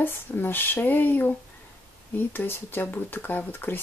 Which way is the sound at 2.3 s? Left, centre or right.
Left.